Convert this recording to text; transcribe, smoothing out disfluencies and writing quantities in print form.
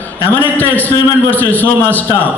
এমন একটা এক্সপেরিমেন্ট করছে, so much tough.